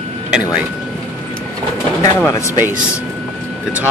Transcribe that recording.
Anyway, not a lot of space to talk.